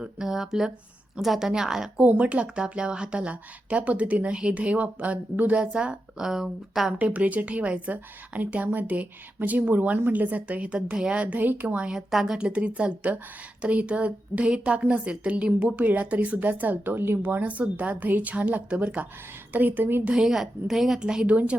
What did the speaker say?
आपलं जाताना कोमट लागतं आपल्या हाताला, त्या पद्धतीनं हे दही दुधाचा टेम्परेचर ठेवायचं आणि त्यामध्ये म्हणजे मुरवान म्हटलं जातं, हे तर दही किंवा ह्यात ताक घातलं तरी चालतं. तर इथं दही ताक नसेल तर लिंबू पिळला तरीसुद्धा चालतो, लिंबूनंसुद्धा दही छान लागतं बरं का. तर इथं मी दही घातलं आहे 2.